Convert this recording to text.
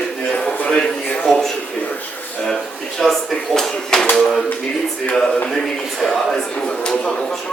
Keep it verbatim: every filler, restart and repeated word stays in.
Е, Попередні обшуки. Е, Під час тих обшуків е, міліція, не міліція, а С Б У проводила обшуки.